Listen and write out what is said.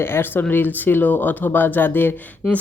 Ads on reel ছিল অথবা যাদের।